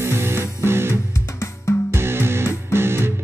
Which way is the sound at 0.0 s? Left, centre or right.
Right.